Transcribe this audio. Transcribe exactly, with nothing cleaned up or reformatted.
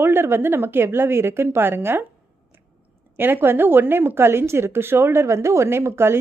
Shoulder வந்து நமக்கு எவ்வளவு இருக்குன்னு பாருங்கள். எனக்கு வந்து ஒன்றே முக்கால் இன்ச் இருக்குது. ஷோல்டர் வந்து ஒன்றே முக்கால்.